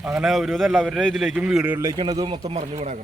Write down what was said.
അങ്ങനെ ഒരുവിധം എല്ലാവരുടെ ഇതിലേക്കും വീടുകളിലേക്കാണ് ഇത് മൊത്തം മറിഞ്ഞു വീണേക്കുന്നത്.